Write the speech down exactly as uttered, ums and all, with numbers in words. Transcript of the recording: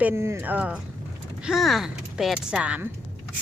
เป็นเอ่อห้าแปดสาม